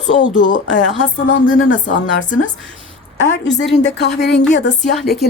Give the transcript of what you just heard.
Olduğu, hastalandığını nasıl anlarsınız? Eğer üzerinde kahverengi ya da siyah lekeler